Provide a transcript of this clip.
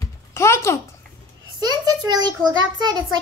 Take it. Since it's really cold outside, it's like